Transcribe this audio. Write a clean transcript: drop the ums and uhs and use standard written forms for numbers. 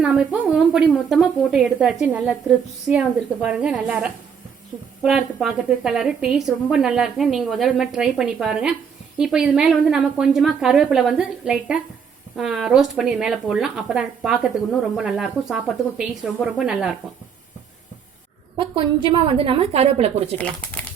நம்ம இப்போ ஓம்பொடி மொத்தமாக போட்டு எடுத்தாச்சு. நல்லா கிரிப்ஸியாக வந்திருக்கு பாருங்கள். நல்லா சூப்பராக இருக்குது பார்க்கறதுக்கு. கலரு டேஸ்ட் ரொம்ப நல்லா இருக்குங்க. நீங்கள் ஒரு தடவை மாதிரி ட்ரை பண்ணி பாருங்கள். இப்போ இது மேலே வந்து நம்ம கொஞ்சமாக கருவேப்பிலை வந்து லைட்டாக ரோஸ்ட் பண்ணி இது மேலே போடலாம். அப்போ தான் பார்க்கறதுக்கு இன்னும் ரொம்ப நல்லாயிருக்கும். சாப்பிட்றதுக்கும் டேஸ்ட் ரொம்ப ரொம்ப நல்லாயிருக்கும். இப்போ கொஞ்சமாக வந்து நம்ம கருவேப்பிலை பொரிச்சுக்கலாம்.